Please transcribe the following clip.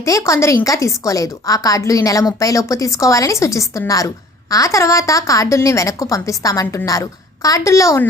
అయితే కొందరు ఇంకా తీసుకోలేదు. ఆ కార్డులు ఈ నెల 30 లోపు తీసుకోవాలని సూచిస్తున్నారు. ఆ తర్వాత కార్డుల్ని వెనక్కు పంపిస్తామంటున్నారు. కార్డుల్లో ఉన్న